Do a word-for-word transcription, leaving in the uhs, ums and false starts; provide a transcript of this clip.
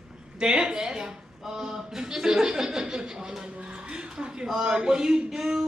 Dance? Yeah. Uh, oh, I'm not doing that. Uh, what do you do?